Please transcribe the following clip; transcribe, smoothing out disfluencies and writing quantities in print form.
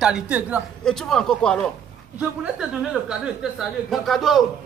Qualité, grand. Et tu veux encore quoi alors? Je voulais te donner le cadeau et te saluer, Mon cadeau.